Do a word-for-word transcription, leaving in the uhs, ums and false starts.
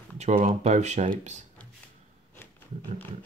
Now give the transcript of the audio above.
Draw around both shapes.